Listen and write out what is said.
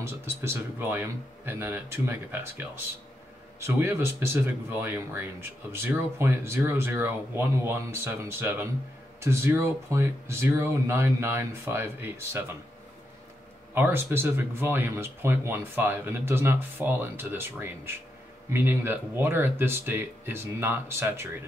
At the specific volume and then at 2 megapascals. So we have a specific volume range of 0.001177 to 0.099587. Our specific volume is 0.15 and it does not fall into this range, meaning that water at this state is not saturated.